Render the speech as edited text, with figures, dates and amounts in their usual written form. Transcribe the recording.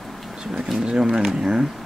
See if I can zoom in here.